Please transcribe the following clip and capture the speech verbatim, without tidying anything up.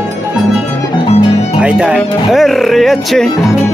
Ahí está R H.